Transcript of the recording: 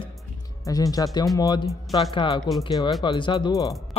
A gente já tem um mod. Pra cá eu coloquei o equalizador, ó.